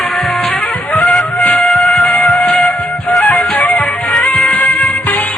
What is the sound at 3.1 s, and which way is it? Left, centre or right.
Flute, centre.